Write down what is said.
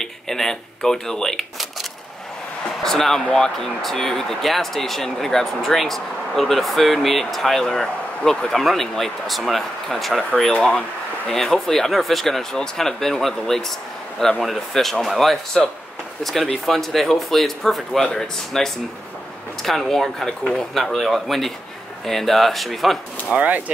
And then go to the lake. So now I'm walking to the gas station, gonna grab some drinks, a little bit of food, meeting Tyler real quick. I'm running late though, so I'm gonna kind of try to hurry along. And hopefully, I've never fished Guntersville. It's kind of been one of the lakes that I've wanted to fish all my life. So it's gonna be fun today. Hopefully it's perfect weather. It's nice and it's kind of warm, kind of cool, not really all that windy, and should be fun. All right.